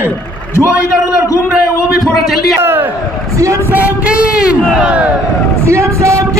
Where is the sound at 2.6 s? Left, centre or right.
Right.